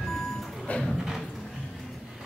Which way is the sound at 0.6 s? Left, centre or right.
Left.